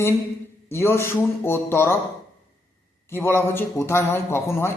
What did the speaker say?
3, ইয়সুন ও তরক কি বলা হয়েছে, কোথায় হয়, কখন হয়?